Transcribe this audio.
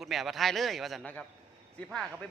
คุณแม่ว่าถ่ายเลยว่าซั่นนะครับ สิพาเขาไป